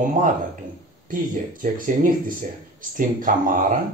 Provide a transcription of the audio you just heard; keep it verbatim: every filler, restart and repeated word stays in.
Ομάδα του πήγε και ξενύχτησε στην Καμάρα.